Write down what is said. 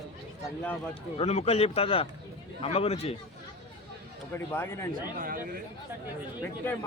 కల్లా బతుకు. రెండు ముక్కలు చెప్పు తాత అమ్మ గురించి. ఒకటి బాగినండి పెట్టే.